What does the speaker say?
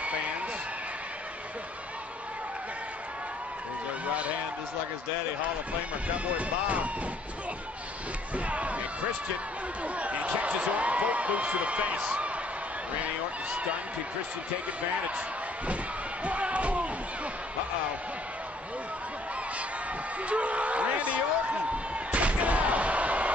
Fans. There's that right hand, just like his daddy, Hall of Famer Cowboy Bob. And Christian, he catches Orton, both moves to the face. Randy Orton stunned. Can Christian take advantage? Uh-oh. Randy Orton.